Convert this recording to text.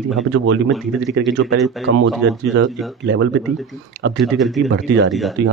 यहाँ पे जो वॉल्यूम है धीरे धीरे करके जो पहले कम होती जा रही थी, जो एक लेवल पे थी, अब धीरे धीरे करके बढ़ती जा रही है। तो यहाँ।